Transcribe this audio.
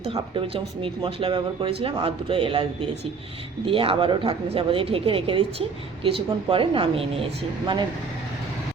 Half table চামচ meet মশলা ব্যবহার করেছিলাম আর দুটো এলাচ দিয়েছি। দিয়ে আবারও ঢাকনা চাপা দিয়ে ঢেকে রেখে দিচ্ছি। কিছুক্ষণ পরে নামিয়ে নিয়েছি। মানে।